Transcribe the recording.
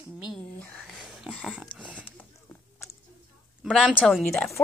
Me. But I'm telling you that.